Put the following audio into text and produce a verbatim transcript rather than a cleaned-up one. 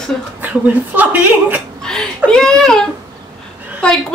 Girl went flying. Yeah. Like.